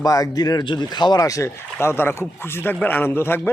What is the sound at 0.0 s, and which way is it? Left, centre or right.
Speech, left.